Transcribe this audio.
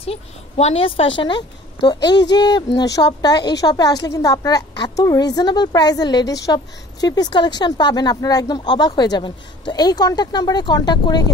One years ফ্যাশনে। তো এই যে শপটা, এই শপে আসলে কিন্তু আপনারা এত রিজনেবল প্রাইসে লেডিস সব three piece collection পাবেন, আপনারা একদম অবাক হয়ে যাবেন। তো এই কন্ট্যাক্ট নাম্বারে কন্ট্যাক্ট করে।